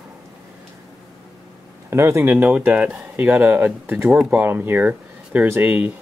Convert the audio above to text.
Another thing to note that you got the drawer bottom here, there's a